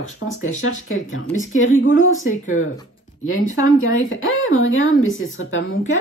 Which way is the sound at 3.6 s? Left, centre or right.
Left.